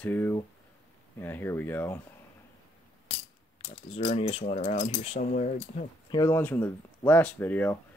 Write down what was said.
2. Yeah, here we go. Got the Xerneas one around here somewhere. Oh, here are the ones from the last video.